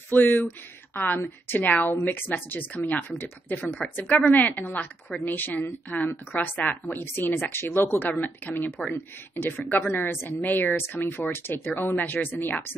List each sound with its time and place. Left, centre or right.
0.1 s speech: left
1.6 s a woman's voice: left
1.9 s a woman's voice: left